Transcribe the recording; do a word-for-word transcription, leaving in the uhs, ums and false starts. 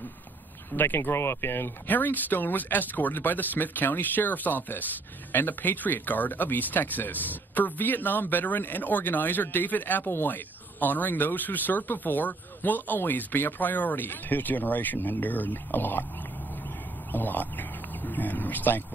They can grow up in. Herringstone was escorted by the Smith County Sheriff's Office and the Patriot Guard of East Texas. For Vietnam veteran and organizer David Applewhite, honoring those who served before will always be a priority. His generation endured a lot, a lot, and was thankful.